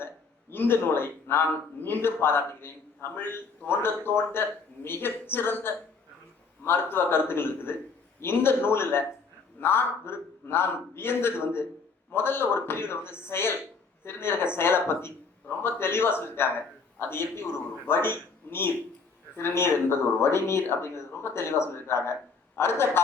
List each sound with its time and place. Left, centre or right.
0.5 s a man's voice: left